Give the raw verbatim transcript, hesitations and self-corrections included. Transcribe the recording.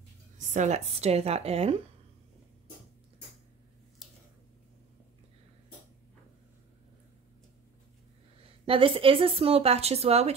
So let's stir that in. Now this is a small batch as well, which